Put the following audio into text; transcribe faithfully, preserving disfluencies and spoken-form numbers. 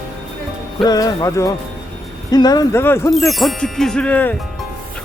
그래, 맞아. 이 나는 내가 현대 건축 기술의.